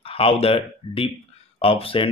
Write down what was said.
How the Deep of St.